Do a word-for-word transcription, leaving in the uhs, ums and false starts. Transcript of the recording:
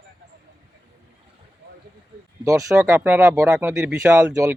দর্শক, আপনারা বরাক নদীর বিশাল জল।